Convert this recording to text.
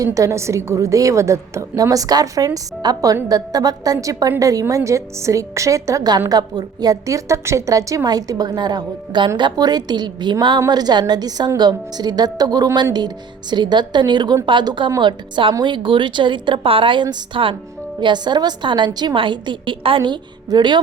चिंतन श्री गुरुदेव दत्त. नमस्कार फ्रेंड्स, आपण दत्तभक्तांची पंढरी म्हणजेच श्री क्षेत्र गाणगापूर या तीर्थक्षेत्राची माहिती बघणार आहोत. गाणगापूर येथील भीमा अमरजा नदी संगम, श्री दत्त गुरु मंदिर, श्री दत्त निर्गुण पादुका मठ, सामूहिक गुरुचरित्र पारायण स्थान या सर्व स्थानांची माहिती आणि व्हिडिओ.